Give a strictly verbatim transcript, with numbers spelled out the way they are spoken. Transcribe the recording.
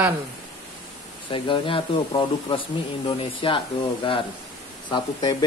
Segelnya tuh produk resmi Indonesia tuh kan. satu T B.